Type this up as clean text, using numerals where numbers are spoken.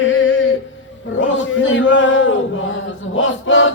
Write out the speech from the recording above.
Просимо вас, Господи.